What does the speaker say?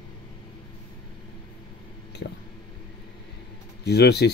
Aqui, ó. 18